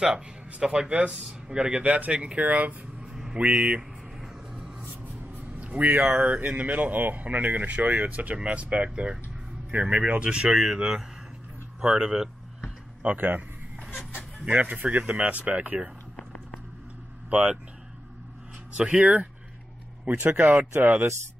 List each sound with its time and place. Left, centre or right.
0.0 s a man's voice: centre
3.0 s a sound: centre
3.3 s speech: right
4.2 s vehicle: centre
4.7 s a man's voice: right; by 12.3 s centre
13.2 s a sound: right
14.4 s speech: right
17.3 s speech: right
18.8 s speech: right
20.1 s speech: right